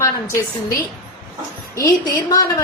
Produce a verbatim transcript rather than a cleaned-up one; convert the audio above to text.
తీర్మానం చేసింది. ఈ తీర్మానం.